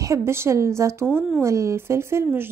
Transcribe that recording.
بيحبش الزيتون والفلفل مش.